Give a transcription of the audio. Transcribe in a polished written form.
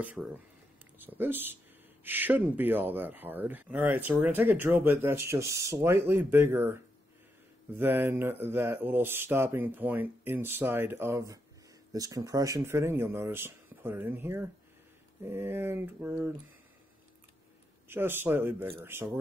Through. So this shouldn't be all that hard. All right, so we're going to take a drill bit that's just slightly bigger than that little stopping point inside of this compression fitting. You'll notice, put it in here, and we're just slightly bigger. So we're